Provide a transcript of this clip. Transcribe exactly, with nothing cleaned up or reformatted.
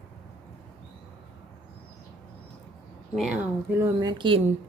ไม่เอา พี่โรยไม่กิน